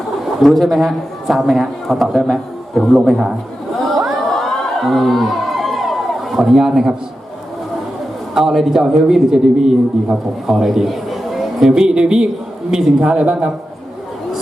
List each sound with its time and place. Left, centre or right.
0.4 s a man's voice: centre
4.4 s crowd: centre
8.4 s a man's voice: centre
11.7 s a man's voice: centre